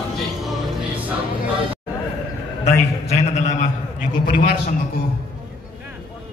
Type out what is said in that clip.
दाई जयनन्द लामाज्यूको परिवारसँगको।